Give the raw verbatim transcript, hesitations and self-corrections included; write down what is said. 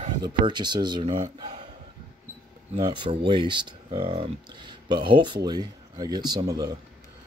The purchases are not not for waste, um, but hopefully I get some of the